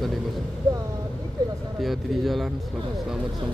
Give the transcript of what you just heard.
Tadi bos. Hati-hati di jalan, selamat-selamat.